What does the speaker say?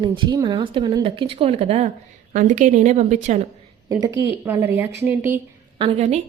నుంచి మన ఆస్తి మనం దక్కించుకోవాలి కదా, అందుకే నేనే పంపించాను. ఇంతకీ వాళ్ళ రియాక్షన్ ఏంటి అనగానే.